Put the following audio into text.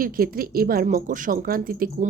ক্ষেত্রে এবার মকর সংক্রান্তিতে কুম্ভ।